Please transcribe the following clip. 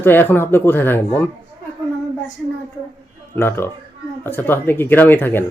তো এখন আপনি কোথায় থাকেন বোন? এখন আমার বাসা নাটোর। নাটোর। আচ্ছা, তো আপনি কি গ্রামেই থাকেন?